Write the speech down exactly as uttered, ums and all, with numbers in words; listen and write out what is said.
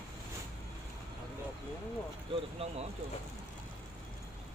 ចូលទៅក្នុងហ្មងចូល។